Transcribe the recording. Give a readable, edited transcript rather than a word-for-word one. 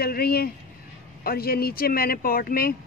चल रही हैं। और ये नीचे मैंने पॉट में।